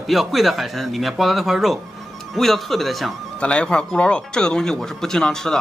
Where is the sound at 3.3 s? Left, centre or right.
Centre.